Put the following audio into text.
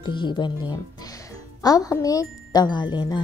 ही बननी है। अब हमें एक तवा लेना।